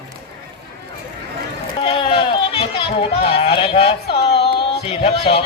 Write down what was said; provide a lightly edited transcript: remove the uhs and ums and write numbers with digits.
คุณครูขานะคะ 4/2